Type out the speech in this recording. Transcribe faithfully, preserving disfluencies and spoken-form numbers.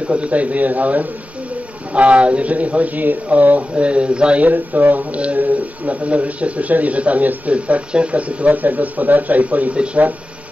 Tylko tutaj wyjechałem. A jeżeli chodzi o y, Zair, to y, na pewno żeście słyszeli, że tam jest tak ciężka sytuacja gospodarcza i polityczna.